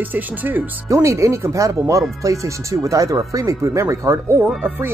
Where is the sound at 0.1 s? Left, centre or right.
Right.